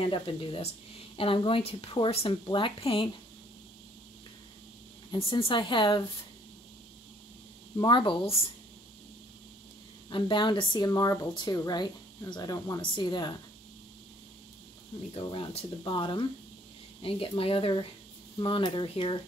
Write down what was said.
Stand up and do this. And I'm going to pour some black paint. And since I have marbles, I'm bound to see a marble too, right? Because I don't want to see that. Let me go around to the bottom and get my other monitor here.